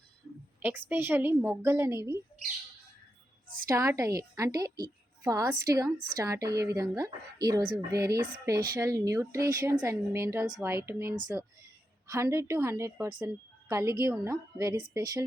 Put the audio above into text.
Especially మొగ్గలు అనేవి start అయ్యే, అంటే ఫాస్ట్గా స్టార్ట్ అయ్యే విధంగా ఈరోజు very special nutritions and minerals, vitamins 100 to 100% కలిగి ఉన్న వెరీ స్పెషల్.